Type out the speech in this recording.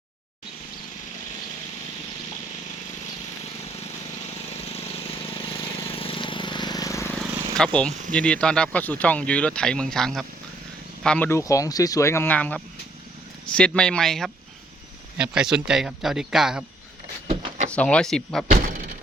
ครับผมยินดีต้อนรับเข้าสู่ช่องยุ้ยรถไถเมืองช้างครับ พามาดูของสวยๆงามๆครับ เสร็จใหม่ๆครับ แอบใครสนใจครับเจ้าดิก้าครับ210ครับ